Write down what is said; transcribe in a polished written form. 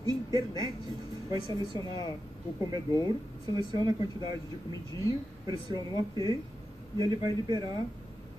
Internet. Vai selecionar o comedouro, seleciona a quantidade de comidinha, pressiona o OK e ele vai liberar.